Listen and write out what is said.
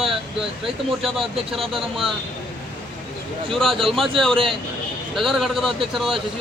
ರೈತ ಮೋರ್ಚಾದ ಅಧ್ಯಕ್ಷರಾದ ನಮ್ಮ ಶಿವರಾಜ್ ಅಲ್ಮಾಜೆ ಅವರೇ, ನಗರ ಘಟಕದ ಅಧ್ಯಕ್ಷರಾದ ಶಶಿ.